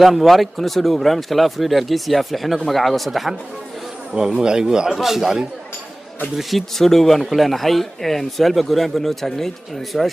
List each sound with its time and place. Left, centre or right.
0.0 s speech: centre
4.1 s a man's voice: centre
4.9 s a man's voice: centre
6.3 s speech: centre